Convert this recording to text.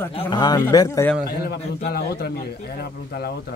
Ajá, Berta ya me Allá le va a preguntar la otra, mire, allá le va a preguntar la otra.